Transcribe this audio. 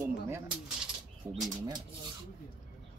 1 mét, phủ bì 1 mét.